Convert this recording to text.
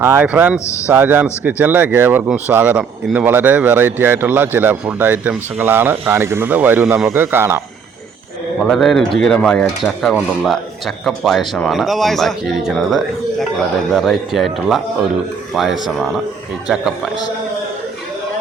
Hi friends, ഷാജാൻസ് കിച്ചണിലേക്ക് ഏവർക്കും സ്വാഗതം. ഇന്ന് വളരെ വെറൈറ്റി ആയിട്ടുള്ള ചില ഫുഡ് ഐറ്റംസുകളാണ് കാണിക്കുന്നത്. വരൂ, നമുക്ക് കാണാം. വളരെ രുചികരമായ ചക്ക കൊണ്ടുള്ള ചക്കപ്പായസമാണ് ഉണ്ടാക്കിയിരിക്കുന്നത്. വളരെ വെറൈറ്റി ആയിട്ടുള്ള ഒരു പായസമാണ് ഈ ചക്കപ്പായസം.